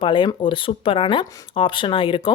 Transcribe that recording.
பாளையம் ஒரு சூப்பரான ஆப்ஷனாக இருக்கும்.